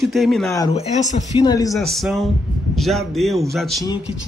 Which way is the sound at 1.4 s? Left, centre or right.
Centre.